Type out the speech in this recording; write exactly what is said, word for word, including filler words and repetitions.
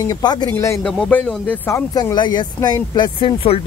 நீங்கள் பார்க்குறீங்களா, இந்த மொபைல் வந்து சாம்சங்கில் எஸ் நைன் ப்ளஸ்ன்னு சொல்லிட்டு.